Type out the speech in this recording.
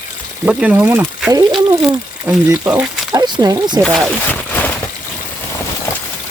Ba't kinuha mo na? Ay, ano oh. Ay, hindi pa oh. Ayos na yan, sira eh.